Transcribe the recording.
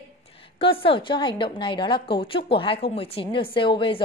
Cơ sở cho hành động này đó là cấu trúc của 2019 nCoV.